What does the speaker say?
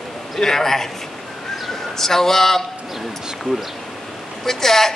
All right. So, Scooter. With that,